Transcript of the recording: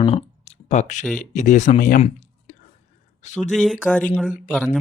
പക്ഷേ ഇതേ സമയം സുജയെ കാര്യങ്ങൾ പറഞ്ഞ്.